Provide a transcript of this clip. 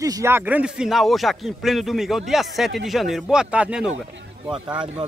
Prestigiar a grande final hoje aqui em pleno domingão, dia 7 de janeiro. Boa tarde, né, Noga? Boa tarde, meu.